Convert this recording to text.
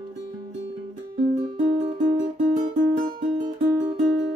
(no speech)